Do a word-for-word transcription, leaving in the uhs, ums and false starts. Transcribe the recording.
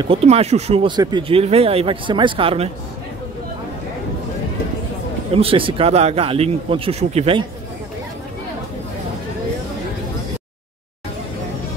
Quanto mais chuchu você pedir, ele vem, aí vai ser mais caro, né? Eu não sei se cada galinho, quanto chuchu que vem.